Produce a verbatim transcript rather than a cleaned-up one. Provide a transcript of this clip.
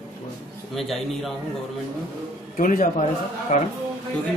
मैं जा ही नहीं रहा हूँ गवर्नमेंट में। क्यों नहीं जा पा रहे सर, कारण? क्योंकि।